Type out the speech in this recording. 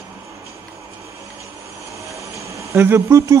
In the Bluetooth